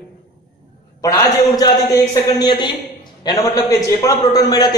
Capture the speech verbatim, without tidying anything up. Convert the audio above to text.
પણ આ જે ઉર્જા હતી તે એક સેકન્ડની હતી. એનો મતલબ કે જે પણ પ્રોટોન મળ્યા.